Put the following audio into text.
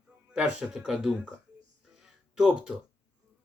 Перша така думка. Тобто,